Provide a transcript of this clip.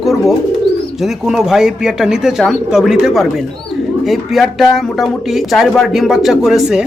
করব। যদি কোনো ভাই এই পেয়ারটা নিতে চান তবে নিতে পারবেন। এই পেয়ারটা মোটামুটি 4 বার ডিম বাচ্চা করেছে।